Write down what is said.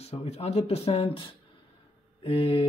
So it's 100%